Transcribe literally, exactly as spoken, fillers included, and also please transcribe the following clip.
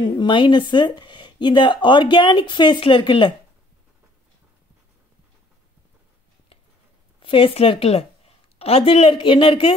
Minus இந்த organic ஃபேஸில் இருக்குல்ல, ஃபேஸில் இருக்குல்ல, அதில் இருக்கு என்ன இருக்குது?